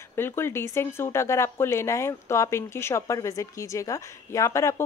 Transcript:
बिल्कुल decent suit अगर आपको लेना है तो आप इनकी शॉप पर विजिट कीजिएगा। यहाँ पर आपको।